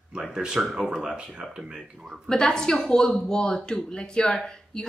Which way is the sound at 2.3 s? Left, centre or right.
Centre.